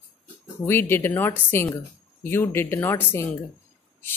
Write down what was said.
We did not sing. You did not sing.